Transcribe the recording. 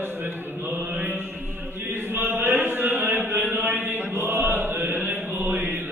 Pentru noi, izbăvește-ne pe noi din toate nevoile.